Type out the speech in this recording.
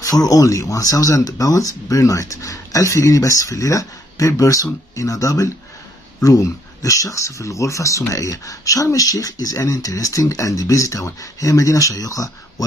For only 1000 pounds per night، 1000 جنيه بس في الليلة، per person in a double room، للشخص في الغرفة الثنائية. شرم الشيخ is an interesting and busy town، هي مدينة شيقة.